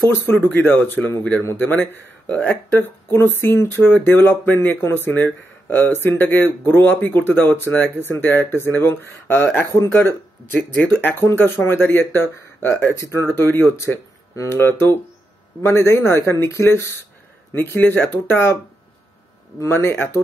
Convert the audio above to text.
Forcefully ঢুকিয়ে দেওয়া হচ্ছিল মুভিটার মধ্যে। মানে একটা কোনো সিন সেভাবে ডেভেলপমেন্ট নিয়ে কোনো সিনটাকে গ্রো আপই করতে দেওয়া হচ্ছে না, একটা সিন থেকে একটা সিন। এবং এখনকার যেহেতু এখনকার সময় দাঁড়িয়ে একটা চিত্রনাট্য তৈরি হচ্ছে, তো মানে জানি না, এখানে নিখিলেশ এতটা মানে এত।